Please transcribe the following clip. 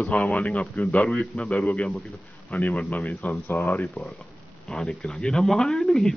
සාමාන්‍යයෙන් අපි කියන දරුවෙක් නම් දරුවගේ අම්මා කියන අනේ මට නම් මේ සංසාරේ එපා. අනෙක් කෙනා කියන මහණ වෙන්න ගිහිල්ලා.